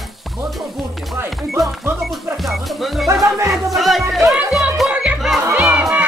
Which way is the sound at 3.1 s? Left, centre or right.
Right.